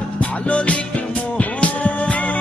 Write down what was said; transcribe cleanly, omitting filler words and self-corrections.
Palolik Mohan.